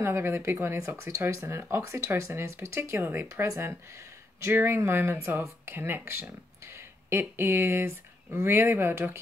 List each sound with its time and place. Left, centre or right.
0.0 s speech: right